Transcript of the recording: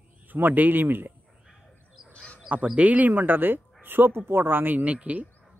சும்மா டெய்லியும் இல்லை. அப்போ டெய்லியும் பண்ணுறது சோப்பு போடுறாங்க இன்றைக்கி.